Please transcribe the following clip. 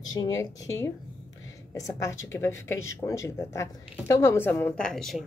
Tinha aqui, essa parte aqui vai ficar escondida, tá? Então, vamos à montagem?